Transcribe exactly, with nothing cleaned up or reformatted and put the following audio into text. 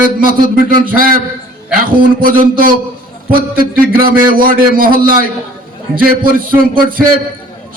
Masud Milton সাহেব এখন পর্যন্ত প্রত্যেকটি গ্রামে, ওয়ার্ডে, মহল্লায় যে পরিশ্রম করছে।